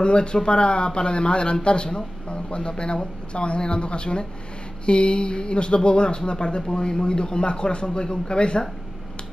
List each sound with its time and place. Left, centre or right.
0.0 s speech: left